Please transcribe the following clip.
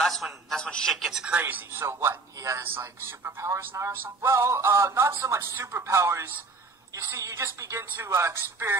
That's when shit gets crazy. So what? He has, like, superpowers now or something? Well, not so much superpowers. You see, you just begin to experience.